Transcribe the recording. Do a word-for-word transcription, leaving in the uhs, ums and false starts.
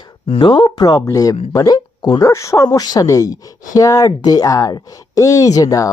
No problem মানে কোনো সমস্যা নেই। Here they are, এই যে নাও।